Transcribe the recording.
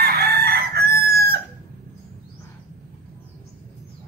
(no speech)